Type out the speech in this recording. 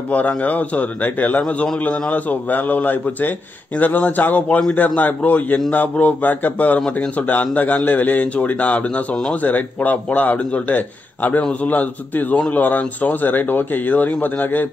வராங்க. So right, எல்லாருமே ஜோனுக்குள்ள இருந்தனால ஸோ வேற லெவல் ஆகிப்போச்சு. இந்த இடத்துல தான் சாகோ புலம்பிட்டே இருந்தான், ப்ரோ என்ன ப்ரோ பேக்கப்பே வர மாட்டேங்குன்னு சொல்லிட்டு அந்த கான்லேயே வெளியே ஏஞ்சி ஓடிட்டான் அப்படின்னு தான் சொல்லணும். சரி ரைட் போடா போடா அப்படின்னு சொல்லிட்டு அப்படியே நம்ம சுற்றி ஜோனுக்குள்ள வர ஆரம்பிச்சிட்டோம். சரி ரைட் ஓகே, இது வரைக்கும் பார்த்தீங்கன்னா.